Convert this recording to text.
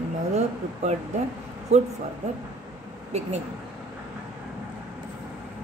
Mother prepared the food for the picnic.